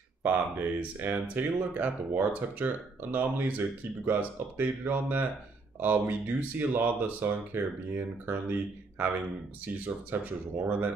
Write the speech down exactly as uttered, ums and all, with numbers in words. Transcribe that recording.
five days. And take a look at the water temperature anomalies to keep you guys updated on that. Uh, we do see a lot of the southern Caribbean currently having sea surface temperatures warmer than